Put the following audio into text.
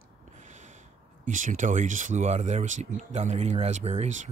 Eastern Towhee just flew out of there, was down there eating raspberries.